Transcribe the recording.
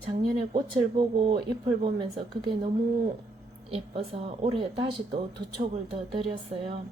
작년에 꽃을 보고 잎을 보면서 그게 너무 예뻐서 올해 다시 또 두 촉을 더 드렸어요.